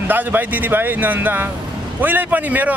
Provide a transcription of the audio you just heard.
दाजुभाइ दिदीभाइ कोहीलाई पनि मेरो।